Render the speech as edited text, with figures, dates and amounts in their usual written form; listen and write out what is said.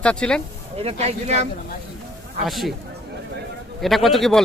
চাচ্ছিলেন? এটা চাইছিলাম 80। এটা কত কি বলে?